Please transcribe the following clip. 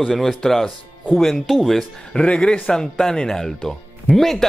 De nuestras juventudes regresan tan en alto. Metal.